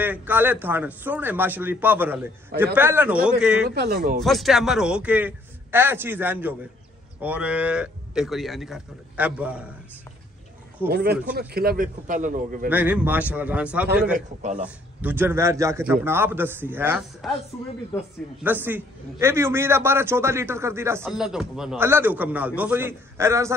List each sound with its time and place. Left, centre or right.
0.0 s a man's voice: centre
3.7 s a man's voice: right
4.2 s a man's voice: centre
10.9 s a man's voice: right
12.6 s a man's voice: centre
14.1 s a man's voice: right
14.6 s a man's voice: centre
18.4 s a man's voice: centre